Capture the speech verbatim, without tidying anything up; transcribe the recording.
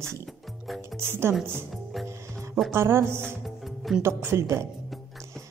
تصدمت وقررت ندق في الباب.